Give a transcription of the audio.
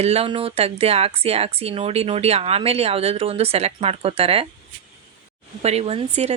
ಎಲ್ಲವನ್ನೂ ತೆಗ್ದು ಹಾಕ್ಸಿ ಹಾಕ್ಸಿ ನೋಡಿ ನೋಡಿ ಆಮೇಲೆ ಯಾವುದಾದ್ರೂ ಒಂದು ಸೆಲೆಕ್ಟ್ ಮಾಡ್ಕೋತಾರೆ. ಬರೀ ಒಂದು ಸೀರೆ.